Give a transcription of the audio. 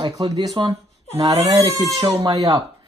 I click this one, and automatically it show my app.